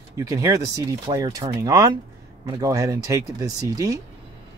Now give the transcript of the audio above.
You can hear the CD player turning on. I'm going to go ahead and take the CD.